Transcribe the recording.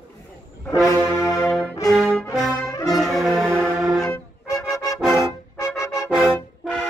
(no speech)